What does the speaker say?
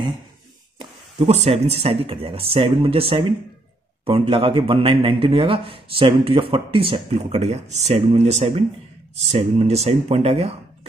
देखो 7 से शायद ही कट जाएगा, 7 1 जा 7, पॉइंट लगा के 1 9 19 हो जाएगा, 7 2 जा 14, बिल्कुल कट गया, 7 1 जा 7, 7 1 जा 7, पॉइंट आ गया।